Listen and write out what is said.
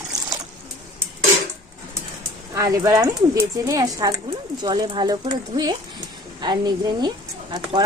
আর এবার আমি বেছে নিয়ে শাকগুলো জলে ভালো করে ধুয়ে আর নিগড়ে নিয়ে আর কড়া।